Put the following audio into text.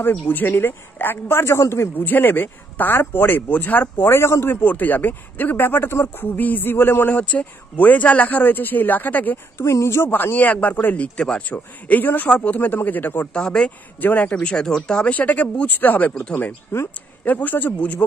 বুঝে নিলে, একবার যখন তুমি বুঝে নেবে, তারপরে বোঝার পরে যখন তুমি পড়তে যাবে, দেখবে ব্যাপারটা তোমার খুবই ইজি বলে মনে হচ্ছে। বইয়ে যা লেখা রয়েছে সেই লেখাটাকে তুমি নিজেও বানিয়ে একবার করে লিখতে পারছো। এই জন্য সবার প্রথমে তোমাকে যেটা করতে হবে, যেমন একটা বিষয় ধরতে হবে, সেটাকে বুঝতে হবে প্রথমে। এর প্রশ্ন হচ্ছে বুঝবো।